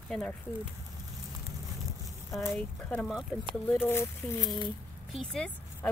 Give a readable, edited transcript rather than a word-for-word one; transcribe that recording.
And our food. I cut them up into little teeny pieces. I